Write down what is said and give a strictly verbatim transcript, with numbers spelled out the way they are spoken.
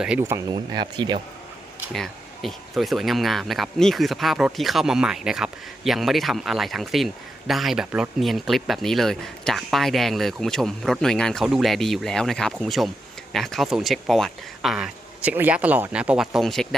ดให้ดูฝั่งนู้นนะครับทีเดียว นะนี่สวยๆงามๆนะครับนี่คือสภาพรถที่เข้ามาใหม่นะครับยังไม่ได้ทำอะไรทั้งสิ้นได้แบบรถเนียนกริบแบบนี้เลย จากป้ายแดงเลยคุณผู้ชม รถหน่วยงานเขาดูแลดีอยู่แล้วนะครับคุณผู้ชมนะเข้าศูนย์เช็คประวัติอ่าเช็คระยะตลอดนะประวัติตรงเช็คได้